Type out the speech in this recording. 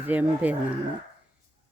രംഭ എന്നാണ്.